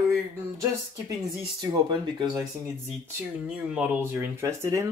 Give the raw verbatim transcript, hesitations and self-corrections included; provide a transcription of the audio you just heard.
I'm just keeping these two open because I think it's the two new models you're interested in.